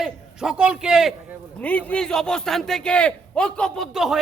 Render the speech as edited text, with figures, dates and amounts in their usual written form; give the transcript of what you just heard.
সকলকে নিজ নিজ অবস্থান থেকে ঐক্যবদ্ধ হয়ে।